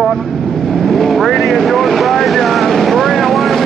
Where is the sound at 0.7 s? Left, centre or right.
Centre.